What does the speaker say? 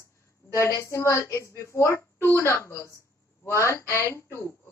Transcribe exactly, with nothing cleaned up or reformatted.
The decimal is before two numbers, one and two.